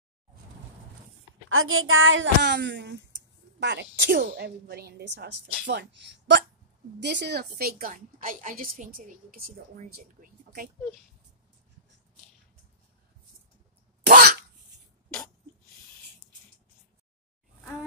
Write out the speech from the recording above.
Okay, guys, about to kill everybody in this house for fun. But this is a fake gun. I just painted it. You can see the orange and green, okay?